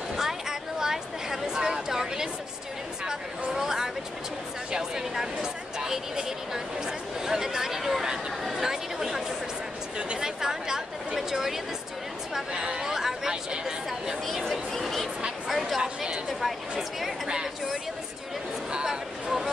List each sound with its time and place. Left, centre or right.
0.1 s a sound: centre
3.1 s speech: centre
10.2 s speech: centre
12.4 s chatter: centre
13.3 s speech: right
14.5 s a sound: centre
15.8 s a woman's voice: centre
16.3 s speech: centre
17.3 s speech: centre
18.9 s a sound: centre